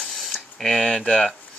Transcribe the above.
And